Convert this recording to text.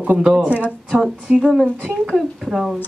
조금 더 제가 지금은 twinkle brown.